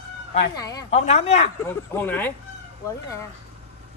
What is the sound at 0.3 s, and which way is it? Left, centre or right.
Speech, centre.